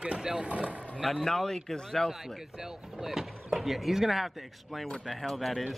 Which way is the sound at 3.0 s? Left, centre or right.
Centre.